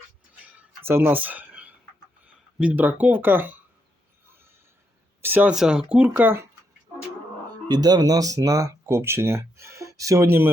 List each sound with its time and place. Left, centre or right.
0.3 s a sound: right
0.8 s a sound: right
2.6 s speech: right
5.2 s speech: right
5.5 s speech: centre
6.1 s speech: right
7.7 s speech: right
10.2 s speech: right